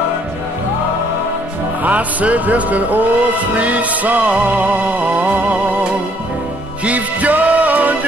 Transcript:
I say just an old sweet song keeps Georgia.